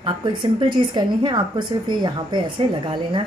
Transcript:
आपको एक सिंपल चीज़ करनी है, आपको सिर्फ ये यहाँ पे ऐसे लगा लेना।